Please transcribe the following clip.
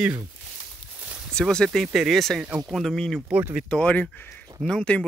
Se você tem interesse, é um condomínio Porto Vitória, não tem.